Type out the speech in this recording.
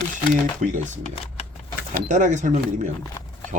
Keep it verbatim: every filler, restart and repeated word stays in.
표시의 부위가 있습니다. 간단하게 설명드리면.